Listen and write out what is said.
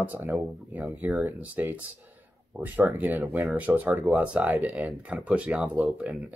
I know, you know, here in the States, we're starting to get into winter, so it's hard to go outside and kind of push the envelope and